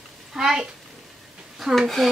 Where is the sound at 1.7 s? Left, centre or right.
Centre.